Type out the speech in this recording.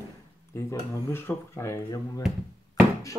Thì có mì súp cái mọi người.